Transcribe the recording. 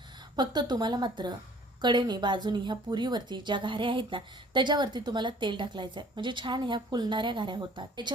फक्त तुम्हाला मात्र कडेने बाजूनी ह्या पुरीवरती ज्या घाऱ्या आहेत ना त्याच्यावरती तुम्हाला तेल ढकलायचं आहे, म्हणजे छान ह्या फुलणाऱ्या घाऱ्या होतात.